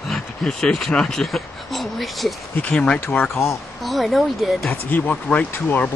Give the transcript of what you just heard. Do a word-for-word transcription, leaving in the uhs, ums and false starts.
You're shaking, aren't you? Oh, wicked. He came right to our call. Oh, I know he did. That's, he walked right to our